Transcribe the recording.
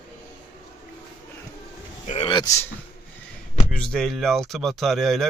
Evet. %56 bataryayla.